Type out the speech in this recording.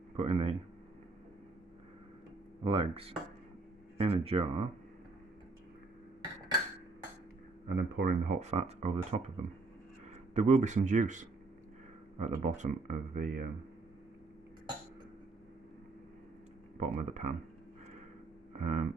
Putting the legs in a jar and then pouring the hot fat over the top of them. There will be some juice at the bottom of the pan.